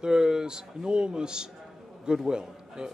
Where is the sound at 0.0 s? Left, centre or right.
Centre.